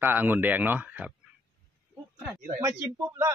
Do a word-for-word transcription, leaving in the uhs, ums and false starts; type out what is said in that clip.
ต้าองุ่นแดงเนาะครับ มาชิมปุ๊บแล้ว